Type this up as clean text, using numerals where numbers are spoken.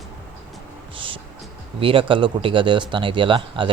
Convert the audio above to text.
ವೀರಕಲ್ಲು ಕುಟಿಗ ದೇವಸ್ಥಾನ ಇದೆಯಲ್ಲ, ಅದರ.